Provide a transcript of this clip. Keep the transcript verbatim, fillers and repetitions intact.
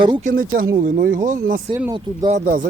Руки не тягнули, але його насильно туди, да.